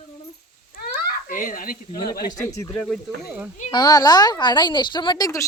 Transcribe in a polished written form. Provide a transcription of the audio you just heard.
ಏ, ನಾನೇ ಕಿತ್ಕೊಳ್ಳ. ಎಷ್ಟು ಚಿದ್ರ ಆಗೋಯ್ತು. ಹಾ ಅಲ್ಲ ಅಣ್ಣ, ಇನ್ನು ಎಷ್ಟರ ಮಟ್ಟಿಗೆ.